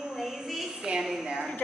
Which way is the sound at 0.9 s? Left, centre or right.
Centre.